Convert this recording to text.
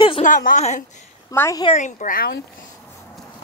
It's not mine. My hair ain't brown.